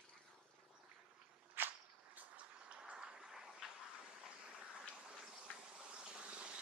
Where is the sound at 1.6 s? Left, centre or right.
Right.